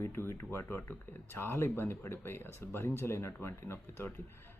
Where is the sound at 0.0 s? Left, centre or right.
Left.